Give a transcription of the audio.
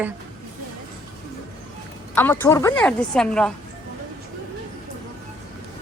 Ama torba nerede Semra?